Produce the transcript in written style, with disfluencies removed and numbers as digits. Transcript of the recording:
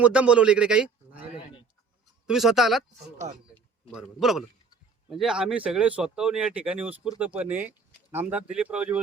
मुद्दाम बोलवले इकडे काही? तुम्ही स्वतः आलात? बरोबर, बोला बोला. म्हणजे आम्ही सगळे स्वतःहून या ठिकाणी उत्स्फूर्तपणे नामदार दिलीपरावजी.